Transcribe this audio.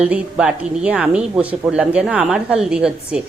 হালদির বাটি নিয়ে আমিই বসে পড়লাম, যেন আমার হালদি হচ্ছে।